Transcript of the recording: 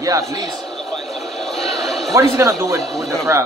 Yeah, please. What is he gonna do with the crab?